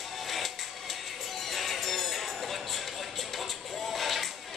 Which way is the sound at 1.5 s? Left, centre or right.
Centre.